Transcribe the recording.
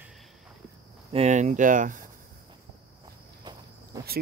And let's see.